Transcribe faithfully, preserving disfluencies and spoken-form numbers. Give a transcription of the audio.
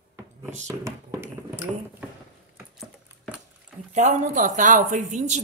Mexer um pouquinho aqui. Então, no total, foi vinte.